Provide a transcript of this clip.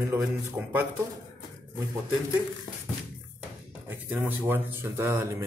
Lo ven, es compacto, muy potente. Aquí tenemos igual su entrada de alimentación.